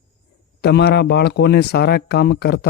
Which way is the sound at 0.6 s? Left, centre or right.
Left.